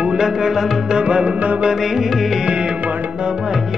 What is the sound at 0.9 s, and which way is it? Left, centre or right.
Music, right.